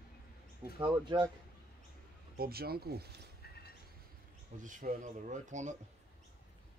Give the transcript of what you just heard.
Or pallet jack. Bob's your uncle. I'll just throw another rope on it.